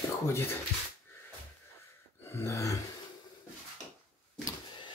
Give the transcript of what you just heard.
Ходит. Да.